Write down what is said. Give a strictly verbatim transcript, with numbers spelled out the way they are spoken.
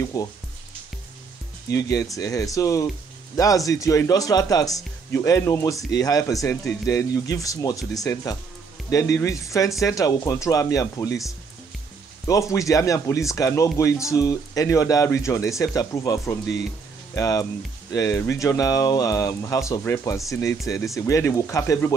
Equal. You get uh, so that's it. Your industrial tax, you earn almost a higher percentage, then you give small to the center. Then the center will control army and police, of which the army and police cannot go into any other region except approval from the um, uh, regional um, House of Rep and Senate. Uh, they say where they will cap everybody.